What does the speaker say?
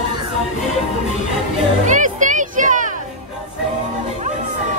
Anastasia!